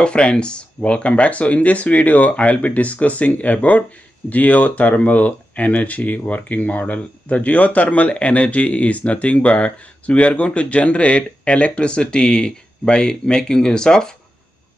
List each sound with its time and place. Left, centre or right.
0.0 s speech: centre